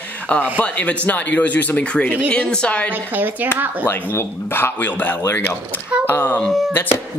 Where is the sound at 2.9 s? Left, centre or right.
Right.